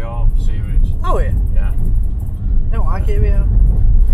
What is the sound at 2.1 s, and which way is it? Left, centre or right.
Vehicle, centre.